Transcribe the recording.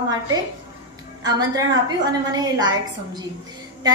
માટે આમંત્રણ આપ્યું અને મને એ લાયક સમજી.